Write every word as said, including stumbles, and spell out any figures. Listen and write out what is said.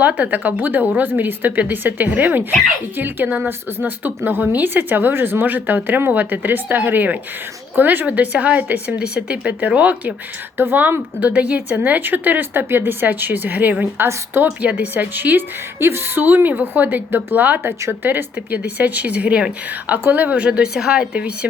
Така буде у розмірі сто п'ятдесят гривень, і тільки на нас, з наступного місяця ви вже зможете отримувати триста гривень. Коли ж ви досягаєте сімдесяти п'яти років, то вам додається не чотириста п'ятдесят шість гривень, а сто п'ятдесят шість, і в сумі виходить доплата чотириста п'ятдесят шість гривень. А коли ви вже досягаєте